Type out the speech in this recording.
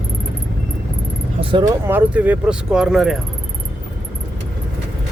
हा सर्व Maruti vapours corner आहे हा.